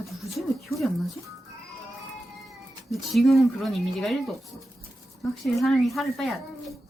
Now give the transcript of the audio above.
누구지? 왜 기억이 안 나지? 근데 지금은 그런 이미지가 1도 없어. 확실히 사람이 살을 빼야 돼.